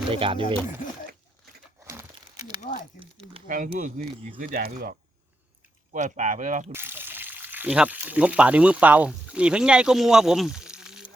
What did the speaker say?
ได้การด้วยเวย ทางสู้คือกี่คืออย่างคือหรอก กล้วยป่าไปแล้วว่า นี่ครับงบป่าด้วยมือเปล่านี่เพิ่งใหญ่ก็มูครับผม